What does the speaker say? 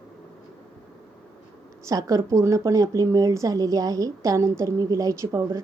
साखर पूर्णपणे आपली मेल्ट झालेली आहे. त्यानंतर मी विलायची पावडर.